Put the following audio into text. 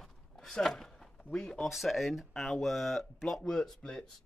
So we are setting our Blockworx Blitz